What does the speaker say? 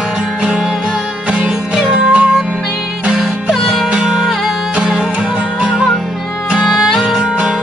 Get me.